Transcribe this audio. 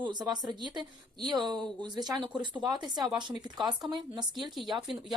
За вас радіти і, звичайно, користуватися вашими підказками, наскільки як він.